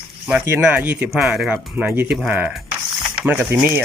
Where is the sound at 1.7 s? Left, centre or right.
Right.